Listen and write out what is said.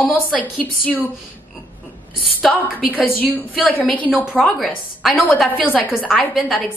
Almost like keeps you stuck because you feel like you're making no progress. I know what that feels like because I've been that